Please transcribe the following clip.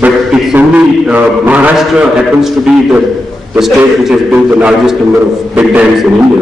But it's only Maharashtra happens to be the state which has built the largest number of big dams in India.